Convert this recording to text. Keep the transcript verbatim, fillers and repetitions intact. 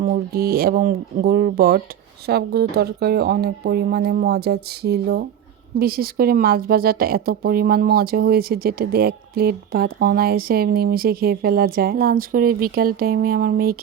মুরগি এবং গরুর বট, সবগুলো তরকারি অনেক পরিমাণে মজা ছিল। বিশেষ করে মাছ ভাজাটা এত পরিমাণ মজা হয়েছে যেটা দিয়ে এক প্লেট ভাত অনায়াসে নিমিষে খেয়ে ফেলা যায়। লাঞ্চ করে বিকাল টাইমে আমার মেয়েকে।